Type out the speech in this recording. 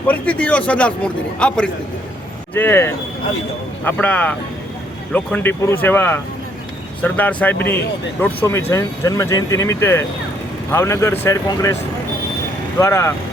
પરિસ્થિતિ જો સરદાર સ્મૃતિની આ પરિસ્થિતિ. જે આપણા લોખંડી પુરુષ એવા સરદાર સાહેબની 150મી જન્મ જયંતિ નિમિત્તે ભાવનગર શહેર કોંગ્રેસ દ્વારા.